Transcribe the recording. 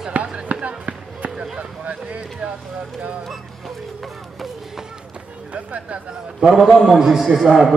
Tarmo Tamm on siis, kes läheb.